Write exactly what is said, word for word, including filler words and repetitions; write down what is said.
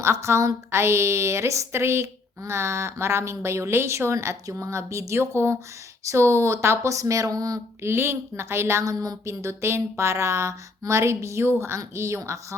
Account ay restrict, mga maraming violation at yung mga video ko. So, tapos merong link na kailangan mong pindutin para ma-review ang iyong account.